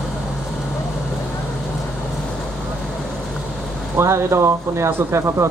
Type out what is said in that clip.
Och här idag får ni alltså träffa på.